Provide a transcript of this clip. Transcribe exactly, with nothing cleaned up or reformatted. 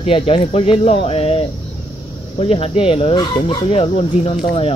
Thì cho nên có dễ lo có dễ hạt đê rồi cho nên có dễ luôn gì non tao này.